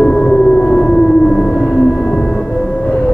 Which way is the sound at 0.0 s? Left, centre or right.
Centre.